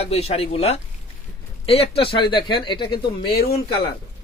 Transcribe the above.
লাগবে এই শাড়িগুলা। এই একটা শাড়ি দেখেন, এটা কিন্তু মেরুন কালার।